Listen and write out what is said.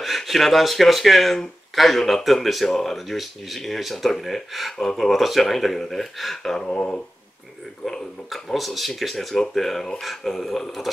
ひな壇式の試験会場になってるんですよ。入試の時ね。これ私じゃないんだけどね。ものすごく神経質なやつがおって、私。